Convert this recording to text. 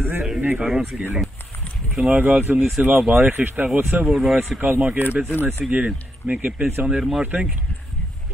Մենք առանց գելի։ Շնորհակալություն իսի լավ բարեխիղճ տեղոցը, որ այս կազմակերպեցին, այսի գերին։ Մենք է պենսիոներ մարդ ենք։